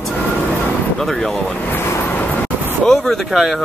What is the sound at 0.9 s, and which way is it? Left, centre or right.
Speech, centre.